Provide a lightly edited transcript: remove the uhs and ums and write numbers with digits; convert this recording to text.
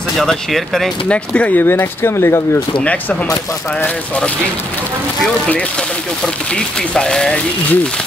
से ज़्यादा शेयर करें। नेक्स्ट दिखाइए भैया, नेक्स्ट क्या मिलेगा व्यूअर्स को? नेक्स्ट हमारे पास आया है Saurabh ji, pure glace cotton के ऊपर बुटीक पीस आया है जी। जी।